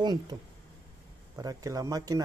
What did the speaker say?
Punto para que la máquina.